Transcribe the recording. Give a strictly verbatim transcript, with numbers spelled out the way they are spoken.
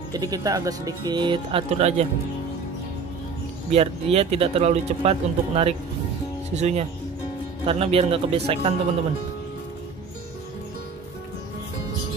Jadi kita agak sedikit atur aja biar dia tidak terlalu cepat untuk narik susunya, karena biar nggak kebesekan teman-teman.